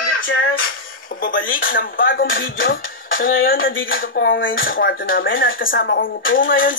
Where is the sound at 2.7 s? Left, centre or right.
Left.